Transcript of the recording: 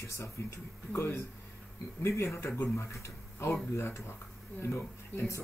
Yourself into it, because maybe you're not a good marketer. How do that work? You know, and so.